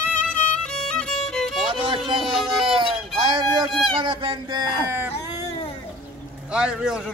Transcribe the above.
Hadi hoşçakalın. Hayırlı yolculuklar efendim. Hayırlı yolculuklar.